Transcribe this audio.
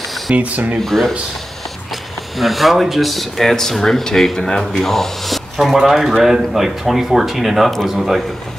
Needs some new grips. And then probably just add some rim tape and that'll be all. From what I read, like 2014 and up was with like the